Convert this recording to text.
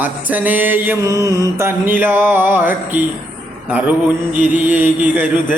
അച്ഛനെയും തന്നിലാക്കി നറുപുഞ്ചിരിയേകി.